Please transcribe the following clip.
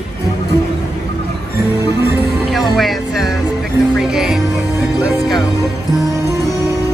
Kilauea says, pick the free game. Let's go.